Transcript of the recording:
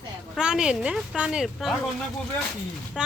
প্রাণের না, প্রাণের প্রাণ।